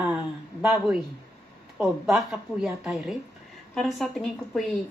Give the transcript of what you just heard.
Baboy o baka po yata rep. Para sa tingin ko po.